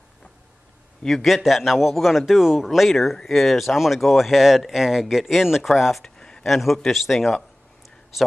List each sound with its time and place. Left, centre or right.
1.0 s speech: centre
2.9 s speech: centre
6.0 s a sound: centre
6.4 s speech: centre